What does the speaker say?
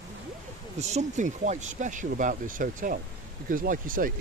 There's something quite special about this hotel because, like you say,